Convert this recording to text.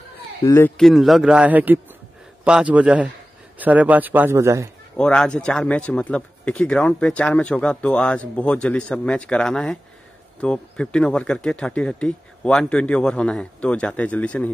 लेकिन लग रहा है कि 5 बजा है, 5:30 5 बजा है। और आज 4 मैच, मतलब एक ही ग्राउंड पे 4 मैच होगा, तो आज बहुत जल्दी सब मैच कराना है। तो 15 ओवर करके 30 30 120 ओवर होना है। तो जाते हैं जल्दी से, नहीं।